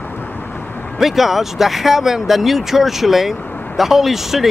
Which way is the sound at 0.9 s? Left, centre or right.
Centre.